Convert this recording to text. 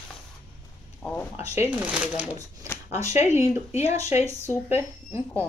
Ó, achei lindo, meus amores. Achei lindo e achei super em conta.